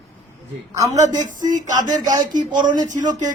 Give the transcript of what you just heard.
আমরা দেখছি কাদের গায়ে কি পরনে ছিল, কে।